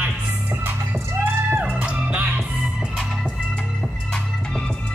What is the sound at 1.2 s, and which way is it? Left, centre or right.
Music, right.